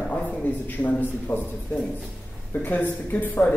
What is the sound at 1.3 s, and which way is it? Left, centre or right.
Speech, left.